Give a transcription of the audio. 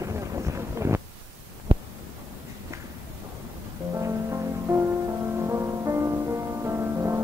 Ni akazi.